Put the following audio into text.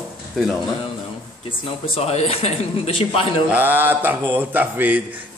Tem não, né? Não, não. Porque senão o pessoal não deixa em paz não, né? Ah, tá bom, tá feito.